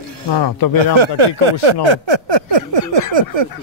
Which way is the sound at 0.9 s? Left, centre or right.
Right.